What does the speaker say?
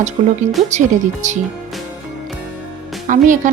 মাছগুলো কিন্তু ছেড়ে দিচ্ছি। আমি এখানে।